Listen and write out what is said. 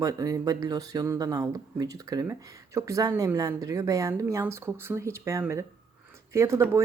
Body losyonundan aldım. Vücut kremi. Çok güzel nemlendiriyor. Beğendim. Yalnız kokusunu hiç beğenmedim. Fiyatı da boyuna.